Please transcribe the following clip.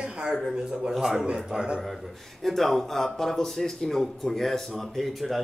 É hardware mesmo agora, nesse momento. Hardware, hardware, hardware. Então, para vocês que não conhecem, a Patriot, a